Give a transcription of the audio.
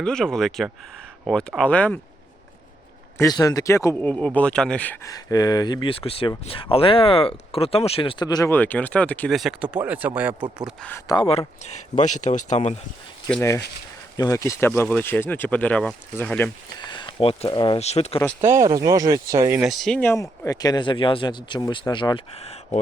Дуже великі. От, але, звісно, не такі, як у болотяних гібіскусів. Але круто в тому, що він росте дуже великий. Він росте отакий десь як тополя, це моя Пурпур Тавер. Бачите, ось там он, які в нього якісь стебла величезні, ну, типу дерева взагалі. От, швидко росте, розмножується і насінням, яке не зав'язує чомусь, на жаль.